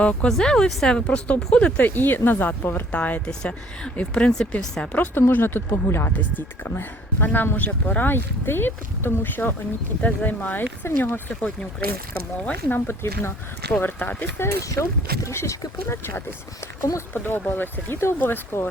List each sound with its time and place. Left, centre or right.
0.0 s speech: centre
13.7 s speech: left
17.2 s speech: left